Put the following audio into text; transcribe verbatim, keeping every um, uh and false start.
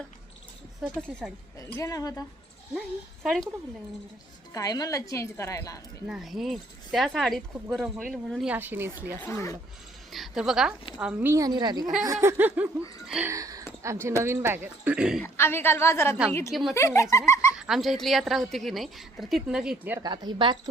Sir, कसली साडी? घेणार होता. नाही, साडी कुठं म्हणलं मी? काय म्हणलं चेंज करायला आणली. नाही, त्या साडीत खूप गरम होईल म्हणून ही अशी नेसली असं म्हणलं. तर बघा, अं, मी आणि राधिका आमची नवीन बॅग आहे. आम्ही काल बाजारात घेतली. किंमत सांगायची ना. आमच्या इथली यात्रा होती की नाही, तर तिथनं घेतली बरं का. आता ही बॅग.